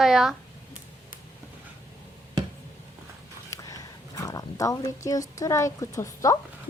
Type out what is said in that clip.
야. 잘한다. 우리 지우 스트라이크 쳤어?